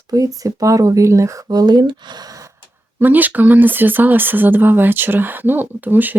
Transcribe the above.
Спиці, пару вільних хвилин. Маніжка в мене зв'язалася за 2 вечори. Ну, тому що